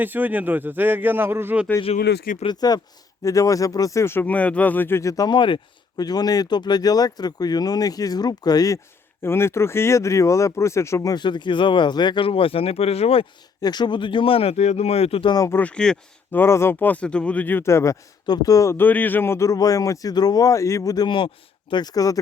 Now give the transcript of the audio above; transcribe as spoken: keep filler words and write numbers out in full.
Сьогодні, доця, це як я нагружу той жигульовський прицеп, дядя Вася просив, щоб ми відвезли тьоті Тамарі, хоч вони і топлять електрикою, але у них є грубка і в них трохи є дрів, але просять, щоб ми все-таки завезли. Я кажу: "Вася, не переживай, якщо будуть у мене, то я думаю, тут навпрошки два рази впасти, то будуть і в тебе". Тобто доріжемо, дорубаємо ці дрова і будемо, так сказати,.